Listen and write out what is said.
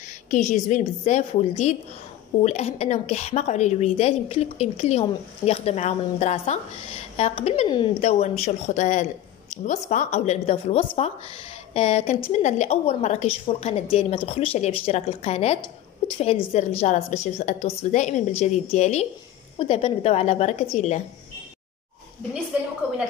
كيجي زوين بزاف ولذيذ، والأهم انهم كيحماقوا على الوليدات، يمكن لهم ياخذوا معاهم المدرسة. قبل ما نبداو نمشيو الوصفة او نبداو في الوصفة، كنتمنى اللي أول مرة كيشوفوا القناة ديالي ما تبخلوش عليا باشتراك القناة وتفعيل زر الجرس باش توصلوا دائما بالجديد ديالي. ودابا نبداو على بركة الله. بالنسبة للمكونات.